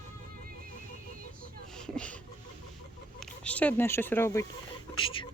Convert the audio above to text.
Ще одне щось робить. Чч.